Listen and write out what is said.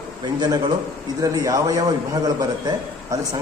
ವ್ಯಂಜನಗಳು, ಇದರಲ್ಲಿ ಯಾವ ಯಾವ ವಿಭಾಗಗಳು ಬರುತ್ತೆ, ಅದ್ರ.